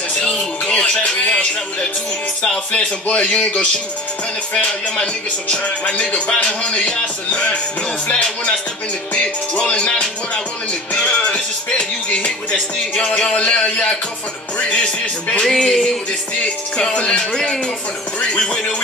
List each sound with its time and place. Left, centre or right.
0.2 s music: centre
2.7 s music: left
15.4 s speech: centre